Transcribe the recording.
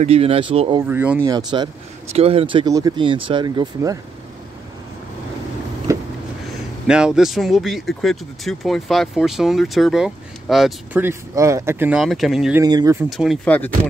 I'll give you a nice little overview on the outside. Let's go ahead and take a look at the inside and go from there. Now, this one will be equipped with a 2.5 four-cylinder turbo. It's pretty economic. I mean, you're getting anywhere from 25 to 20.